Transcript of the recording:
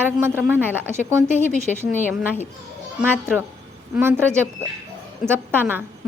तारक मंत्र म्हणायला असे कोणतेही विशेष नियम नाहीत. मात्र मंत्र जपताना.